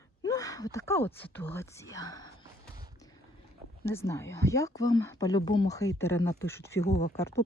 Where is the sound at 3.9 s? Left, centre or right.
Centre.